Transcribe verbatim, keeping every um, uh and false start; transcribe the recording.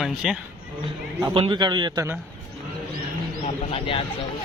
माणसे आपण बी काढू येताना. आपण आधी आज जाऊ.